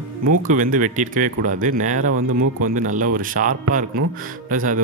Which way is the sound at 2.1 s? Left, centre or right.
Right.